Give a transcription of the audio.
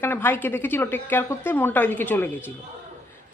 এখানে ভাইকে দেখেছিল টেক কেয়ার করতে, মনটা ওইদিকে চলে গেছিলো।